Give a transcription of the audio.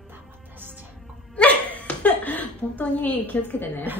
私じゃん。本当に気をつけてね。